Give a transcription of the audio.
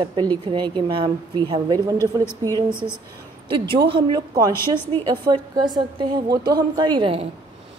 पे लिख रहे हैं कि ma'am we have very wonderful experiences. तो जो हम लोग कॉन्शियसली एफर्ट कर सकते हैं वो तो हम कर ही रहे हैं।